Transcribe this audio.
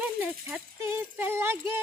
छाती पे लगे।